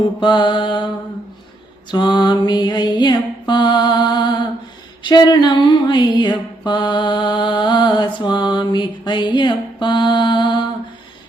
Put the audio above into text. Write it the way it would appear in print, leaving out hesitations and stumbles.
ಸ್ವಾಮಿ ಅಯ್ಯಪ್ಪ ಶರಣಂ ಅಯ್ಯಪ್ಪ, ಸ್ವಾಮಿ ಅಯ್ಯಪ್ಪ.